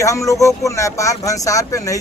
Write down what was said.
हम लोगों को नेपाल भंसार पे नहीं।